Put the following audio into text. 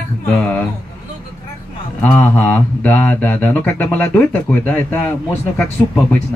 Да. Много, много крахмала. Ага, да. Но когда молодой такой, да, это можно как суп обычно.